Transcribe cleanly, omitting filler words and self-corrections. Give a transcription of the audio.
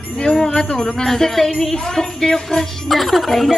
Hindi ako makatulog. Kasi tayo ini-stalk niya yung crush niya. Ay,